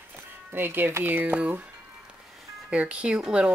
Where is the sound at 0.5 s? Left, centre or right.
Right.